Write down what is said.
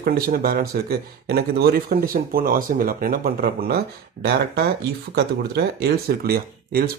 Condition balance இருக்குது. எனக்கு இந்த ஒரு if condition போகணும் அவசியம் இல்லை. அப்படி என்ன பண்ணுறேன் அப்படின்னா டேரெக்டாக இஃப் கற்றுக் கொடுத்துட்டேன். எல்ஸ் இருக்கு இல்லையா, எல்ஸ்.